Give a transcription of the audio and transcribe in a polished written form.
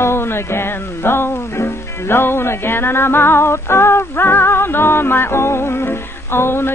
Alone again, lone, lone again, and I'm out around on my own, own.